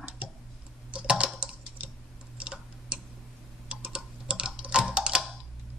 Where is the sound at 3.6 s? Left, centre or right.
Centre.